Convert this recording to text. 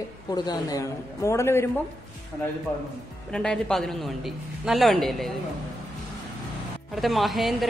കൊടുക്കാവുന്നതാണ്. മോഡൽ വരുമ്പം 2011. 2011 വണ്ടി. നല്ല വണ്ടിയല്ലേ ഇത്? അടുത്ത മഹേന്ദ്ര.